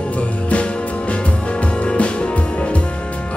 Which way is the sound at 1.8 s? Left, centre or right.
Left.